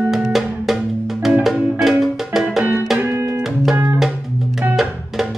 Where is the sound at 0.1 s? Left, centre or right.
Centre.